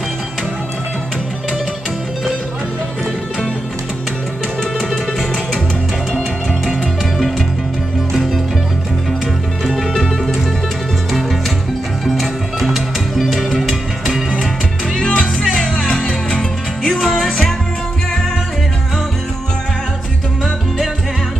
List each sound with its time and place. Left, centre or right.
6.7 s music: centre
9.9 s music: centre
12.2 s music: centre
15.0 s music: centre